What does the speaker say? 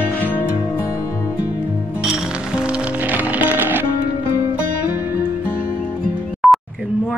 Good morning.